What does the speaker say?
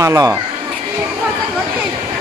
Los.